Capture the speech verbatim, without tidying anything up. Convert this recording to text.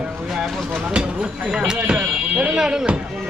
এটা না, এটা না।